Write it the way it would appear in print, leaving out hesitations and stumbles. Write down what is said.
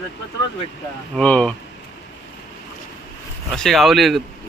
कचरोच भेटता. हो, असे गावले.